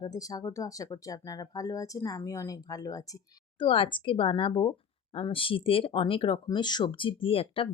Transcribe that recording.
আপনাদের স্বাগত। আশা করছি আপনারা ভালো আছেন, আমি অনেক ভালো আছি। তো আজকে বানাবো শীতের অনেক রকমের সবজি দিয়ে একটা।